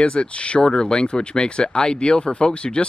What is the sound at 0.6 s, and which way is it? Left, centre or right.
A man's voice, left.